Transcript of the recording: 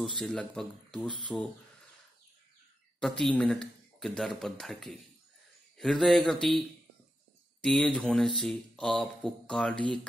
से लगभग 200 प्रति मिनट के दर पर धड़केगी। हृदय गति तेज होने से आपको कार्डियक।